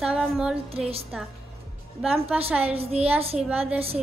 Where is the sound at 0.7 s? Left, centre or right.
Centre.